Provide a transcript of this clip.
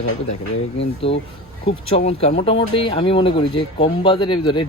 হবে। দেখেন এটা কিন্তু খুব চমৎকার। মোটামুটি আমি মনে করি যে কম বাজেটের ভিতরে।